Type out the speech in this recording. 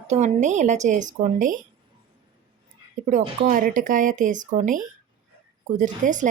మొత్తం అన్నీ ఇలా చేసుకోండి. ఇప్పుడు ఒక్కో అరటికాయ తీసుకొని కుదిరితే.